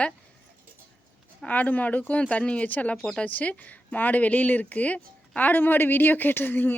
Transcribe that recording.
ஆடு மாடுக்கும் தண்ணி வச்சு எல்லாம் போட்டாச்சு. மாடு வெளியில் இருக்குது. ஆடு மாடு வீடியோ கேட்டிருந்தீங்க.